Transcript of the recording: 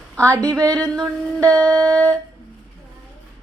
അടി വരുന്നുണ്ട്.